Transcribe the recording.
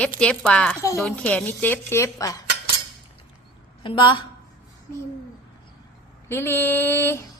จ็บเจ็บว่ะ โดนแขนนี่เจ็บเจ็บว่ะ เห็นบ่ ลิลี